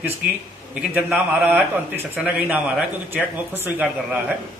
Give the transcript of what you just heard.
किसकी, लेकिन जब नाम आ रहा है तो अंतरिक्ष सक्सेना का ही नाम आ रहा है, क्योंकि चेक वो खुद स्वीकार कर रहा है।